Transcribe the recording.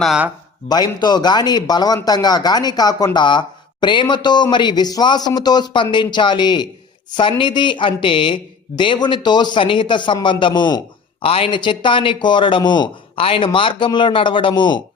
భయంతో గాని బలవంతంగా గాని కాకుండా ప్రేమతో మరియు విశ్వాసముతో స్పందించాలి. సన్నిధి అంటే దేవునితో సన్నిహిత సంబంధము, ఆయన చిత్తాన్ని కోరడము, ఆయన మార్గంలో నడవడము.